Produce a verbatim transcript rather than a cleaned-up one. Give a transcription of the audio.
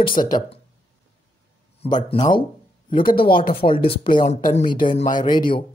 Setup. But now look at the waterfall display on ten meter in my radio.